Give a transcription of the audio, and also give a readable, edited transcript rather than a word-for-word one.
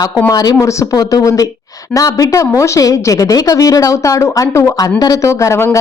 కుమారి మురిసిపోతూ ఉంది. నా బిడ్డ మోషే జగదేక వీరుడవుతాడు అంటూ అందరితో గర్వంగా.